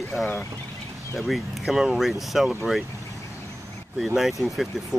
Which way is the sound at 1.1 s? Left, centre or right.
Centre.